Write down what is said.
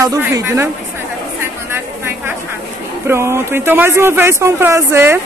Do vídeo, né? Essa semana a gente vai encaixar. Pronto, então mais uma vez foi um prazer.